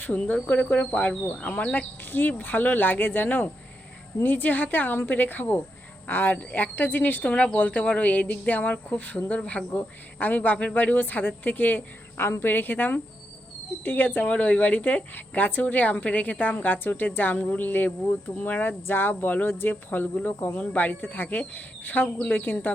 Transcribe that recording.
সুন্দর করে করে পারবো। আমার না কি ভালো লাগে জানো, নিজে হাতে আম পেড়ে খাবো। আর একটা জিনিস তোমরা বলতে পারো, এই দিক দিয়ে আমার খুব সুন্দর ভাগ্য, আমি বাপের বাড়িও ছাদের থেকে আম পেড়ে খেতাম, ঠিক আছে। আমার ওই বাড়িতে গাছে উঠে আম পেড়ে খেতাম, গাছে উঠে জামরুল, লেবু, তোমরা যা বলো যে ফলগুলো কমন বাড়িতে থাকে সবগুলোই কিন্তু।